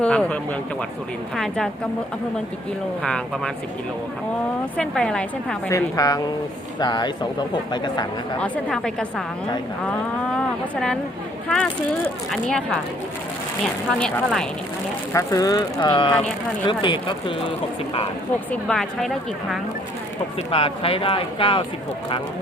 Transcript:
อำเภอเมืองจังหวัดสุรินทร์ครับ ห่างจากอำเภอเมืองกี่กิโล ห่างประมาณ 10 กิโลครับ อ๋อเส้นไปอะไรเส้นทางไปไหน เส้นทางสาย 226 ไปกระสังนะครับ อ๋อเส้นทางไปกระสัง ใช่ครับ อ๋อเพราะฉะนั้นถ้าซื้ออันเนี้ยค่ะ เนี่ยเท่าเนี้ยเท่าไหร่เนี่ยเท่าเนี้ย ถ้าซื้อ เท่านี้เท่านี้ ซื้อปลีกก็คือ 60 บาท 60 บาทใช้ได้กี่ครั้ง 60 บาทใช้ได้ 96 ครั้ง